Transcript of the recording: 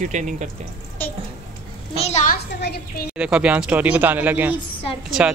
Training करते हैं। मैं लास्ट दफा जब ट्रेनिंग देखो अब यहाँ स्टोरी बताने लगे हैं। अच्छा।